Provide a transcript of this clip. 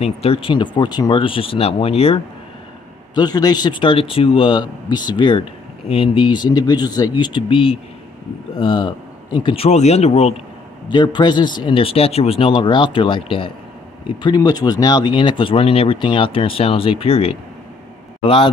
Think 13 to 14 murders just in that 1 year. Those relationships started to be severed, and these individuals that used to be in control of the underworld, their presence and their stature was no longer out there like that. It pretty much was now the NF was running everything out there in San Jose, period. A lot of